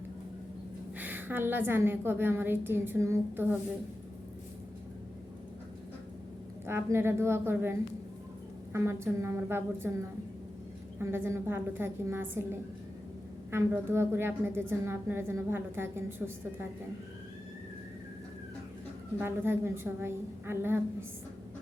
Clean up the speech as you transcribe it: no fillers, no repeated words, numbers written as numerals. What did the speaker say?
আল্লাহ জানে কবে আমার এই টেনশন মুক্ত হবে। তো আপনারা দোয়া করবেন আমার জন্য, আমার বাবুর জন্য, আমরা যেন ভালো থাকি মা ছেলে। আমরা দোয়া করি আপনাদের জন্য, আপনারা যেন ভালো থাকেন, সুস্থ থাকেন। ভালো থাকবেন সবাই। আল্লাহ হাফিজ।